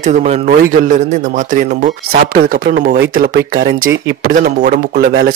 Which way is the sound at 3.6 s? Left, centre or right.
Right.